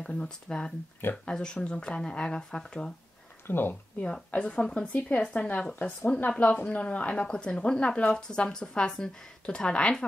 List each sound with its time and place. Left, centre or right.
0.0 s a woman's voice: centre
3.4 s speech: left
4.0 s a woman's voice: centre